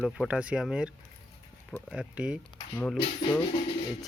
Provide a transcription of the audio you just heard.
পটাশিয়ামের একটি মূল উৎস।